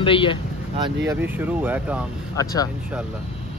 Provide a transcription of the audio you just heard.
रही है। हाँ जी, अभी शुरू हुआ है काम। अच्छा। इंशाल्लाह।